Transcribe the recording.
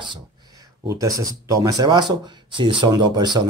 Usted se toma ese vaso, si son dos personas.